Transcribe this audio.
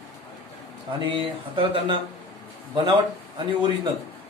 आणि हाताळताना बनावट आणि ओरिजिनल.